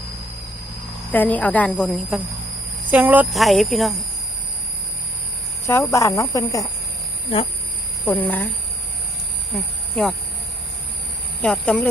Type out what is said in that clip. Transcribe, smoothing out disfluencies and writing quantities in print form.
แต่นี่เอาด้านบนนี่ก่อน เสียงรถไถพี่น้อง ชาวบ้านเนาะ เพิ่นกะเนาะ ขนมา ยอดตำลึง